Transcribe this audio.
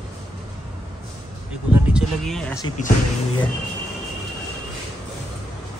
एक उधर नीचे लगी है, ऐसे ही पीछे लगी हुई है।